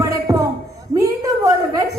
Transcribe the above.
படைப்போம். மீண்டும் ஒரு வெற்றி.